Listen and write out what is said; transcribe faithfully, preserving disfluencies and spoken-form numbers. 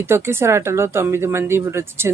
ఈ తొక్కిసలాటలో తొమ్మిది మంది మృతి చెందారు.